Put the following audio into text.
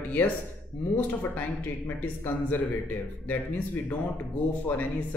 Yes, most of the time treatment is conservative. That means we don't go for any